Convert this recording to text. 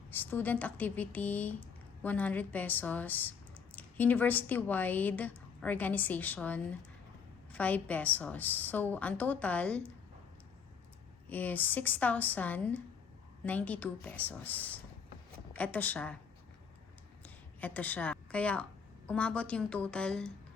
Student activity, 100 pesos. University-wide organization, 5 pesos. So, ang total is 6,092 pesos. Ito siya. Ito siya. Kaya, umabot yung total.